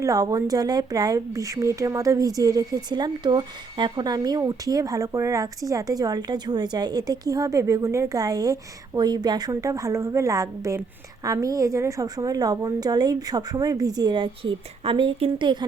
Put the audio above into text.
লবণ জলে প্রায় 20 মিনিটের মতো ভিজিয়ে রেখেছিলাম। তো এখন আমি উঠিয়ে ভালো করে রাখছি যাতে জলটা ঝরে যায়। এতে কি হবে, বেগুনের গায়ে ওই বেসনটা ভালোভাবে লাগবে। আমি এই জন্য সবসময় লবণ জলেই সবসময় ভিজিয়ে রাখি। আমি কিন্তু এখানে।